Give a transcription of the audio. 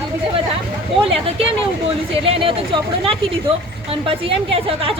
બીજા બધા બોલ્યા કે કેમ એવું બોલ્યું છે, એટલે એને તો ચોપડો નાખી દીધો અને પછી એમ કહે છે કે આ.